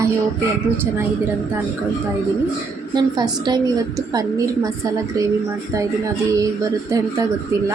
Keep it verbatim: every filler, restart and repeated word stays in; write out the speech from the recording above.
I hope ಎಲ್ಲರೂ ಚೆನ್ನಾಗಿದ್ದೀರಂತ ಅಂದ್ಕೊಳ್ತಾ ಇದ್ದೀನಿ. ನಾನು ಫಸ್ಟ್ ಟೈಮ್ ಇವತ್ತು ಪನ್ನೀರ್ ಮಸಾಲ ಗ್ರೇವಿ ಮಾಡ್ತಾಯಿದ್ದೀನಿ. ಅದು ಹೇಗೆ ಬರುತ್ತೆ ಅಂತ ಗೊತ್ತಿಲ್ಲ.